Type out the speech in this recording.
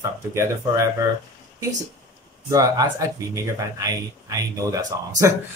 From Together Forever. Because, bro, as a Dreamaker fan, I know the songs.